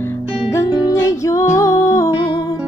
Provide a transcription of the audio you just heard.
Hanggang ngayon.